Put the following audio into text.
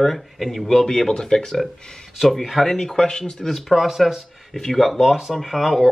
And you will be able to fix it. So if you had any questions through this process, if you got lost somehow, or